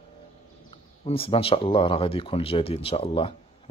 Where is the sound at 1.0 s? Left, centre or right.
Centre.